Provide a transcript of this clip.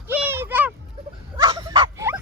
Gizem.